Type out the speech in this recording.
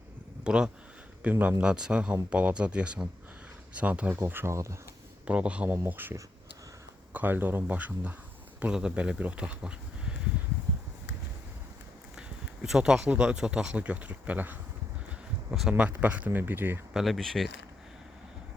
Bura bilmirəm nədirsə, hamı balaca deyəsən sanitar qovşağıdır. Burada hamam oxşuyur. Koridorun başında. Burada da belə bir otaq var. Üç otaqlı da üç otaqlı götürüb belə. Yoxsa mətbəxdirmi biri, belə bir şeydir.